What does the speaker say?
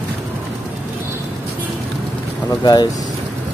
Halo guys.